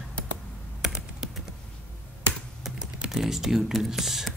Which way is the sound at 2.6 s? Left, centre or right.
Centre.